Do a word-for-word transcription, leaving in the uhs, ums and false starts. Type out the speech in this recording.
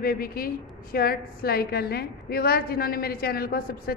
Baby की shirt सिलाई कर लें। व्यूअर्स, जिन्होंने मेरे चैनल को सब्सक्राइब।